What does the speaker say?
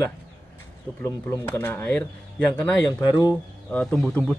Itu belum kena air. Yang kena yang baru tumbuh-tumbuh.